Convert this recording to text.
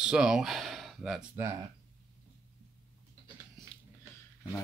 So that's that. And I